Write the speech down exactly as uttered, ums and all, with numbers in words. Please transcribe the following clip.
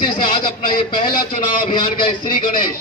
से आज अपना ये पहला चुनाव अभियान का श्री गणेश।